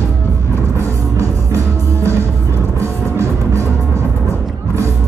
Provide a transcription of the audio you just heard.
(no speech)